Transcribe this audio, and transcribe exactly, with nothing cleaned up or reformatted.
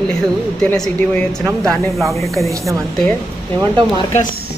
లేదు, ఉత్తేనే సిటీ పోయి వచ్చినాం, దాన్నే వ్లాగ్ లెక్క తీసినాం అంతే. ఏమంటావు మార్కస్?